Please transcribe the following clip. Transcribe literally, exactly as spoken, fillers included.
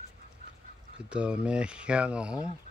그 다음에 향어.